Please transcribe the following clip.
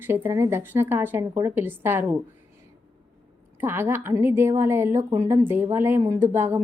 క్షేత్రాన్ని దక్షిణ కాశీ అని కూడా పిలుస్తారు. కాగా అన్ని దేవాలయాల్లో కుండం దేవాలయం ముందు భాగం.